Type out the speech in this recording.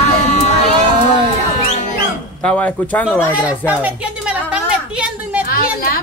Estaba escuchando, desgraciado. Me la están metiendo y me la están metiendo y metiendo.